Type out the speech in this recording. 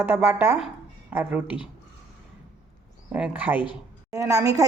পাতা বাটা আর রুটি খাই। আমি খাই।